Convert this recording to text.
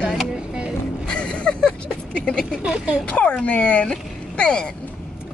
Just kidding. Poor man. Ben.